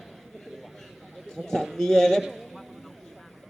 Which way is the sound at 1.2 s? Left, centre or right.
Centre.